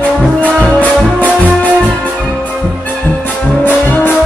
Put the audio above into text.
(no speech)